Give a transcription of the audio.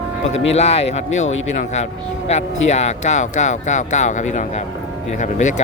มันก็มีไลน์ Hotmail อยู่พี่น้องครับ @tr9999 ครับพี่น้องครับนี่นะครับเป็นบรรยากาศ